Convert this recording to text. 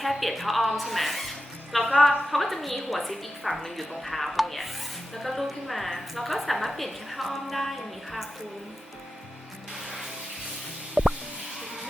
แค่เปลี่ยนผ้าอ้อมใช่ไหม แล้วก็เขาก็จะมีหัวซิปอีกฝั่งหนึ่งอยู่ตรงเท้าเขาเนี้ย แล้วก็ลูดขึ้นมา เราก็สามารถเปลี่ยนแค่ผ้าอ้อมได้อย่างนี้ค่ะคุณ